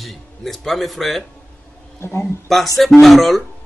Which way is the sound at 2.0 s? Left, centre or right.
Left.